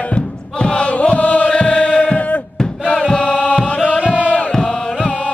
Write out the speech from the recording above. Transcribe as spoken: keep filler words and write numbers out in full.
ヴァンフォーレララララララ。